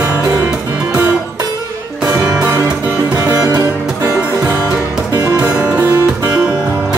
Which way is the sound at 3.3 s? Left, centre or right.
Right.